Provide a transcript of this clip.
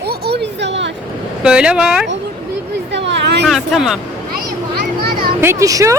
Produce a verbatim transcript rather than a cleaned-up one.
O, o bizde var. Böyle var. O bu- bizde var. Aynısı. Ha, tamam. Hayır, var var. Peki şu?